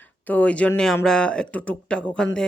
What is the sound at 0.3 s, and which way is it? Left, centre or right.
Speech, centre.